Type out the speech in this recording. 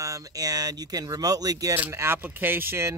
And you can remotely get an application.